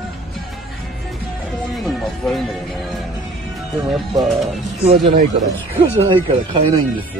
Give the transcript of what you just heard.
こういうのにも憧れるんだけどね。でもやっぱ、菊輪じゃないから。菊輪じゃないから買えないんですよ。